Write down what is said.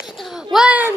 One.